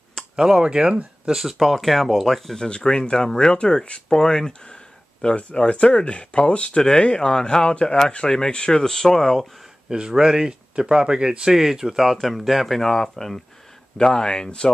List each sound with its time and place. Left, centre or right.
0.4 s speech: centre
1.3 s speech: centre
2.6 s speech: centre
5.2 s speech: left
8.9 s speech: centre
9.8 s speech: centre
13.9 s speech: centre